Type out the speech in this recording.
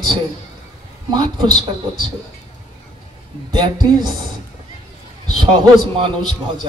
মাঠ পরিষ্কার করছে। That is সহজ মানুষ ভজা।